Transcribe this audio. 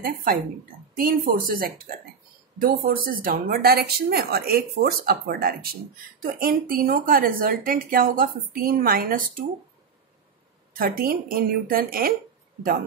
हैं 5 न्यूटन। तीन forces act कर रहे हैं, दो forces downward direction में और एक force upward direction में। तो इन तीनों का रिजल्टेंट क्या होगा? 15 minus 2 13 in newton in downward.